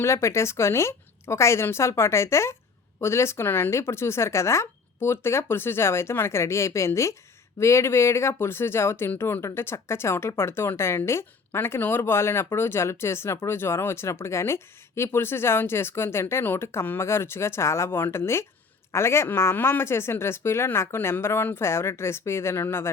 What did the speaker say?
పెట్టేసుకొని ఒక 5 నిమిషాల పాటు అయితే వదిలేసుకున్నానండి. ఇప్పుడు చూసారు కదా, పూర్తిగా పులుసు జావ అయితే మనకి రెడీ అయిపోయింది. వేడి వేడిగా పులుసు జావ తింటూ ఉంటుంటే చక్కగా చెమటలు పడుతూ ఉంటాయండి. మనకి నోరు బాగాలేనప్పుడు, జలుబు చేసినప్పుడు, జ్వరం వచ్చినప్పుడు కానీ ఈ పులుసు జావను చేసుకొని తింటే నోటికి కమ్మగా రుచిగా చాలా బాగుంటుంది. అలాగే మా అమ్మమ్మ చేసిన రెసిపీలో నాకు number 1 favourite recipe ఏదైనా ఉన్నదంటే.